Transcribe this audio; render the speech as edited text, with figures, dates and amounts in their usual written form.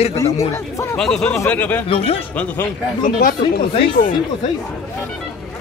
¿Cuántos son los verga, ve? ¿Cuántos son? Son cuatro, cinco, seis, cinco, seis.